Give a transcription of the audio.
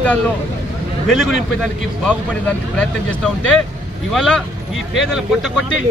వెలుగు నింపేదానికి, బాగుపడేదానికి ప్రయత్నం చేస్తూ ఉంటే ఇవాళ ఈ పేదల పొట్టకొట్టి.